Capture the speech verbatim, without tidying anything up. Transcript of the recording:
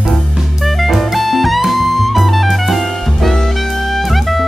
(no speech)